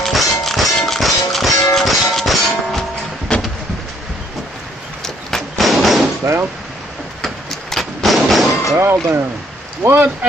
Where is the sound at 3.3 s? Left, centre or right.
Left.